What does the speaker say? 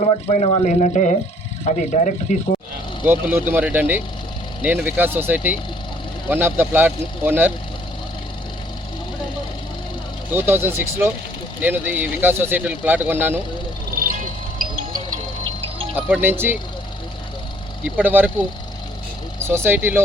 అలవాటు పోయిన వాళ్ళు ఏంటంటే అది డైరెక్ట్ తీసుకో. గోపులూర్దుమారెడ్డి అండి. నేను Vikas society one of the plot owner. 2006లో నేను ఈ వికాస్ సొసైటీలో ప్లాట్ కొన్నాను. అప్పటి నుంచి ఇప్పటి వరకు సొసైటీలో.